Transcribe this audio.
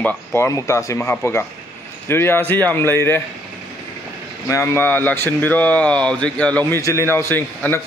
ꯄꯋꯥꯔ ꯃꯨꯛꯇꯥꯁꯤꯃ ꯍꯥꯞꯄꯒ ꯌꯨꯔꯤꯌꯥꯁꯤ ꯌꯥꯝ ꯂꯩꯔꯦ꯫ ꯃꯌꯥꯝ ꯂꯥꯛꯁꯤꯟꯕꯤꯔꯣ꯫ ꯍꯧꯖꯤꯛ ꯂꯧꯃꯤ ꯏꯆꯤꯜ ꯏꯅꯥꯎꯁꯤꯡ ꯑꯅꯛ꯫